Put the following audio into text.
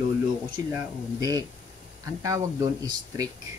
Niloloko sila o hindi. Ang tawag doon is trick.